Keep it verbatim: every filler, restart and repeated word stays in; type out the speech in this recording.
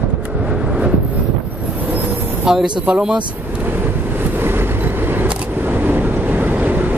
A ver estas palomas.